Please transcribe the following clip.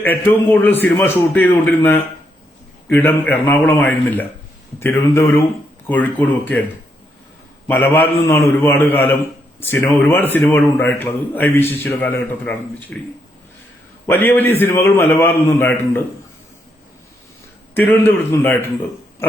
ഏറ്റവും കൂടുതൽ cinema shoot ചെയ്തുകൊണ്ടിരുന്ന ഇടം എറണാകുളമായിരുന്നില്ല, തിരുവനന്തപുരവും കോഴിക്കോടും ഒക്കെയായിരുന്നു. മലബാറിൽ നിന്നാണ് ഒരുപാട് കാലം ഒരുപാട് സിനിമകൾ ഉണ്ടായിട്ടുള്ളത്. IV ശശിയുടെ കാലഘട്ടത്തിലാണെങ്കിലും ശരി, വലിയ വലിയ സിനിമകൾ മലബാറിൽ നിന്നുണ്ടായിട്ടുണ്ട്, തിരുവനന്തപുരത്ത് നിന്നുണ്ടായിട്ടുണ്ട്.